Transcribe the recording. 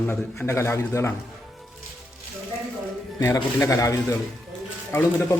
എന്റെ കലാവിരുദ്ധകളാണ്, നേരക്കുട്ടിന്റെ കലാവിരുദ്ധകൾ. അവൾ എന്നിട്ടിപ്പം.